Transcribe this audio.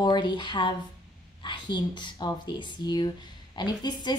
Already have a hint of this. And if this